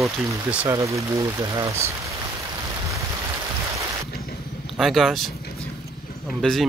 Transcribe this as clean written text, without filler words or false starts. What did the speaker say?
Rotting this side of the wall of the house. Hi guys, I'm busy.